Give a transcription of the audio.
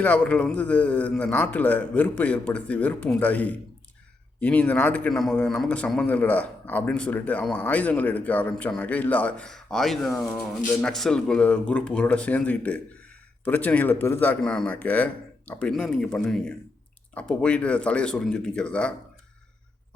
அவர்கள் வந்து இந்த நாட்டில் வெறுப்பை ஏற்படுத்தி வெறுப்பு உண்டாகி இனி இந்த நாட்டுக்கு நமக்கு சம்மந்தம் இல்லைடா அப்படின்னு சொல்லிட்டு அவன் ஆயுதங்களை எடுக்க ஆரம்பித்தானாக்க, இல்லை ஆயுதம் இந்த நக்சல் குரூப்புகளோட சேர்ந்துக்கிட்டு பிரச்சனைகளை பெருத்தாக்குனானாக்க அப்போ என்ன நீங்கள் பண்ணுவீங்க? அப்போ போயிட்டு தலையை சொரிஞ்சிட்டு நிற்கிறதா?